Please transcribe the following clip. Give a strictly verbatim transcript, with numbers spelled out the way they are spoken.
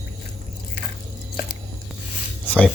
ใส่